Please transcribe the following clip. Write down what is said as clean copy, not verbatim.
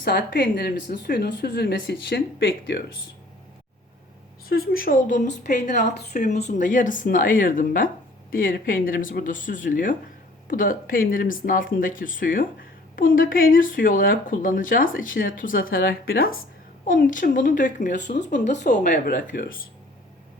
Saat peynirimizin suyunun süzülmesi için bekliyoruz. Süzmüş olduğumuz peynir altı suyumuzun da yarısını ayırdım ben. Diğeri peynirimiz burada süzülüyor. Bu da peynirimizin altındaki suyu. Bunu da peynir suyu olarak kullanacağız. İçine tuz atarak biraz. Onun için bunu dökmüyorsunuz. Bunu da soğumaya bırakıyoruz.